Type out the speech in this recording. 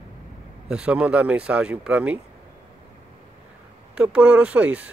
É só mandar mensagem pra mim. Então por hora é só isso.